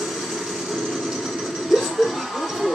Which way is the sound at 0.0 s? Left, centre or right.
Centre.